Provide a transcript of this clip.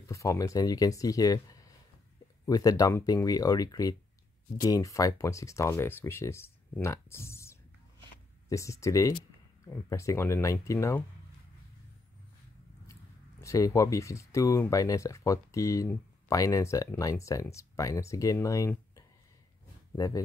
Performance, and you can see here with the dumping we already gained $5.6, which is nuts. This is today. I'm pressing on the 19 now. Say Huobi 52, Binance at 14, Binance at 9 cents, Binance again 9, 11.